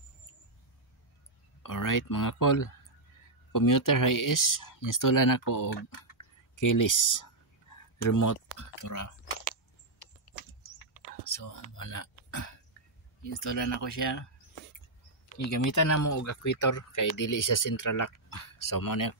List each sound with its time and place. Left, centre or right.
1.6 s speech: left
11.7 s speech: left
15.7 s speech: left